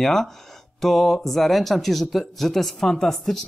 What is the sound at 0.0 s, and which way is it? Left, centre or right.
Speech, centre.